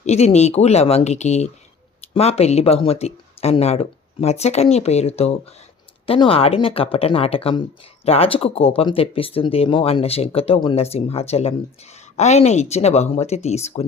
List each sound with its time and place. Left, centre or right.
0.0 s speech: left